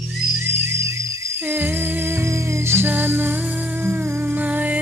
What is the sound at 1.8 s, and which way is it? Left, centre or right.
Music, right.